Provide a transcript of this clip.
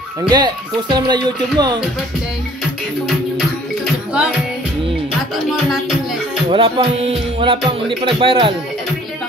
Angge, kumusta naman ang YouTube mo? Birthday. YouTube ko? Nothing more, nothing less. Wala pang, hindi pa nag-viral. Hindi pa.